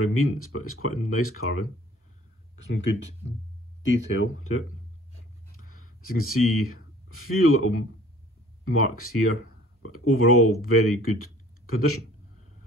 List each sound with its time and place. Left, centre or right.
0.1 s speech: left
2.6 s speech: left
5.7 s speech: left
8.9 s speech: left